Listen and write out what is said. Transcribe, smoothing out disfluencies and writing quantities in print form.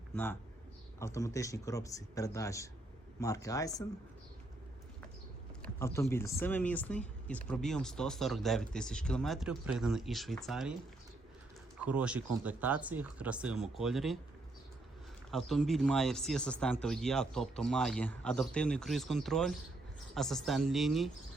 На автоматичній коробці передач марки Aisin. Автомобіль семимісний із пробігом 149 тисяч кілометрів, пригнаний із Швейцарії. В хорошій комплектації, в красивому кольорі. Автомобіль має всі асистенти водія, тобто має адаптивний круїз-контроль, асистент ліній.